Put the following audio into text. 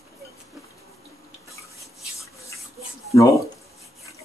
No.